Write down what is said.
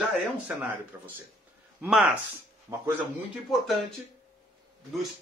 Já é um cenário para você. Mas, uma coisa muito importante no